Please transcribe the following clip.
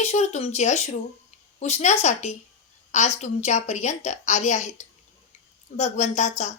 परमेश्वर तुमचे अश्रू पुसण्यासाठी आज तुमच्यापर्यंत आले आहेत. भगवंताचा.